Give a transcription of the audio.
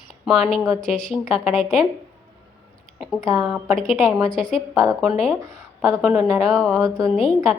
Morning వచ్చేసి ఇంకా అక్కడైతే ఇంకా అప్పటికి టైం వచ్చేసి 11, 11:30 అవుతుంది. ఇంకా.